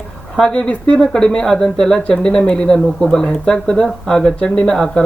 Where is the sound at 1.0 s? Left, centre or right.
Centre.